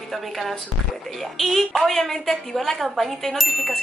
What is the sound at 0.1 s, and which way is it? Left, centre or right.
A woman's voice, centre.